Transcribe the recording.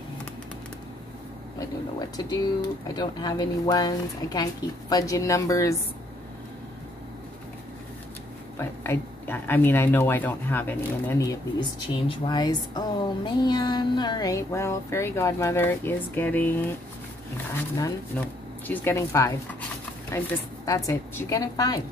I don't know what to do. I don't have any ones. I can't keep fudging numbers. But I mean, I know I don't have any in any of these change-wise. Oh, man. All right. Well, Fairy Godmother is getting... I have none? No. She's getting 5. That's it. She's getting 5.